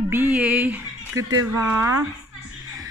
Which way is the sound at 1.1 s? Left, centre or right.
Right.